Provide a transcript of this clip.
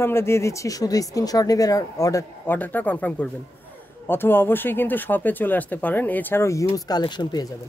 আমরা দিয়ে দিচ্ছি, শুধু স্ক্রিনশট নেবেন আর অর্ডারটা কনফার্ম করবেন, অথবা অবশ্যই কিন্তু শপে চলে আসতে পারেন। এছাড়াও ইউজ কালেকশন পেয়ে যাবেন।